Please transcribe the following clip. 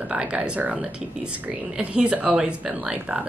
The bad guys are on the TV screen, and he's always been like that.